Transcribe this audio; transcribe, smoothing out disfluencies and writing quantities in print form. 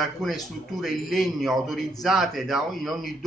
Alcune strutture in legno autorizzate in ogni